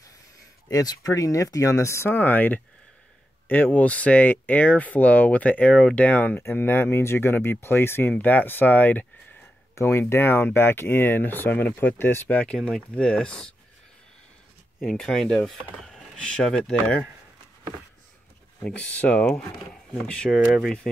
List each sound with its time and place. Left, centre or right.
0.7 s speech: left
2.1 s speech: left
6.5 s speech: left
8.2 s speech: left
9.8 s speech: left
12.6 s speech: centre
14.8 s speech: centre
18.6 s speech: centre
20.5 s speech: centre